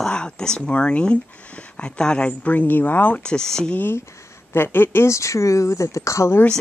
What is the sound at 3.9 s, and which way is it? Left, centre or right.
Speech, left.